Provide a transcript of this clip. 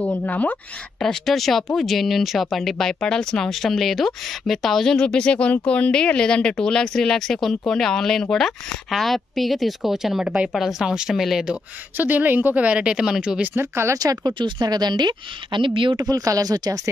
ఉంటున్నాము. Trusted shop, genuine shop అండి, భయపడాల్సిన అవసరం లేదు. మీరు 1000 రూపీసే కొనుక్కోండి, లేదంటే 2 lakhs 3 lakhs కొనుక్కోండి, ఆన్లైన్ కూడా హ్యాపీగా తీసుకోవచ్చు అనమాట. భయపడాల్సిన అవసరమే లేదు. సో దీనిలో ఇంకొక వెరైటీ అయితే మనం చూపిస్తున్నారు. కలర్ చార్ట్ కూడా చూస్తున్నారు కదండి, అన్ని బ్యూటిఫుల్ కలర్స్ వచ్చేస్తాయి.